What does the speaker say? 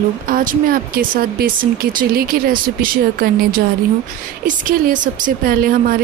लोग, आज मैं आपके साथ बेसन की चिली की रेसिपी शेयर करने जा रही हूँ। इसके लिए सबसे पहले हमारे